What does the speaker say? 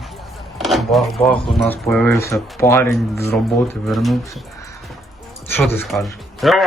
Бах-бах, у нас появився парень з роботи, вернувся. Що ти скажеш?